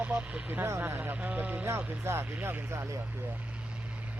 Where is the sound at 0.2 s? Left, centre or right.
Right.